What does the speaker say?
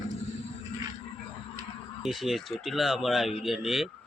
છીએ ચોટીલા. અમારા વિડીયોને.